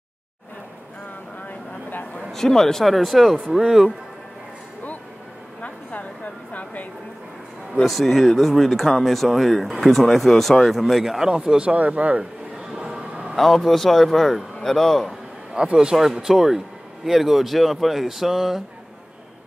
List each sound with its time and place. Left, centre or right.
2.3 s speech: centre
5.6 s a sound: left
7.8 s speech: centre
13.1 s vehicle: right
13.4 s speech: centre
15.5 s a man's voice: centre
16.2 s speech: centre